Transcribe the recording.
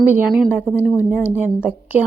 ബിരിയാണി ഉണ്ടാക്കുന്നതിന് മുന്നേ തന്നെ എന്തൊക്കെയാണ്.